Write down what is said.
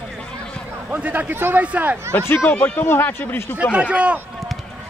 Honzi, taky couvej se! Petříku, pojď tomu hráči blíž tu k tomu. Netlač ho!